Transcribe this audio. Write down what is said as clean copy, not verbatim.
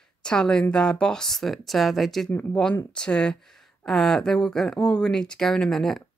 telling their boss that they didn't want to, they were going, oh, we need to go in a minute.